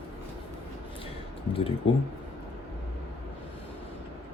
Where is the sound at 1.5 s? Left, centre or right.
Centre.